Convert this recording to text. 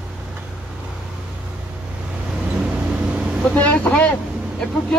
But there is hope and forgiveness.